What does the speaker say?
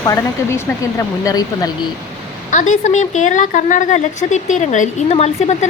പഠന ഗവേഷണ കേന്ദ്രം മുന്നറിയിപ്പ് നൽകി. അതേസമയം കേരള, കർണാടക, ലക്ഷദ്വീപ് തീരങ്ങളിൽ ഇന്ന് മത്സ്യബന്ധനം.